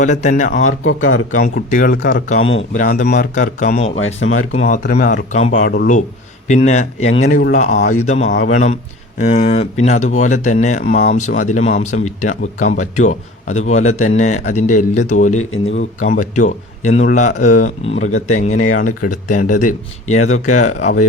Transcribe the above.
അതുപോലെ തന്നെ ആർക്കൊക്കെ അറുക്കാം, കുട്ടികൾക്ക് അറുക്കാമോ, ഭ്രാന്തന്മാർക്ക് അറുക്കാമോ, വയസ്സന്മാർക്ക് മാത്രമേ അറുക്കാൻ പാടുള്ളൂ, പിന്നെ എങ്ങനെയുള്ള ആയുധമാവണം, പിന്നെ അതുപോലെ തന്നെ മാംസം, അതിലെ മാംസം വിൽക്കാൻ പറ്റുമോ, അതുപോലെ തന്നെ അതിന്റെ എല്ല് തോല് എന്നിവ വിൽക്കാൻ പറ്റുമോ എന്നുള്ള മൃഗത്തെ എങ്ങനെയാണ് കെടുത്തേണ്ടത്, ഏതൊക്കെ.